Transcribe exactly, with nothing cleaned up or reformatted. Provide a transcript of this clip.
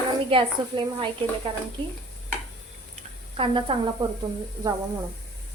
मी गॅसचं फ्लेम हाय केलं, कारण की कांदा चांगला परतून जावा म्हणून.